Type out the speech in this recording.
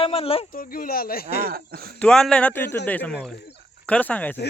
काय म्हणलाय? तो घेऊन आलाय. तू आणलाय ना, तू इथं द्यायचा मोबाईल. खरं सांगायचं.